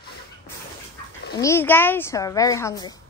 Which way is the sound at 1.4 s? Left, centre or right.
Centre.